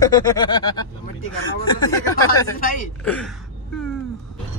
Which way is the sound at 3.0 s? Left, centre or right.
Centre.